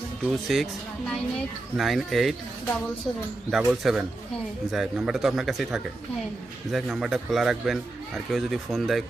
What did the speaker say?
26 98 98 77। 77। হ্যাঁ। যাই হোক, নাম্বারটা তো আপনার কাছেই থাকে। হ্যাঁ। যাই হোক, নাম্বারটা খোলা রাখবেন, আর কেউ যদি ফোন দেয়।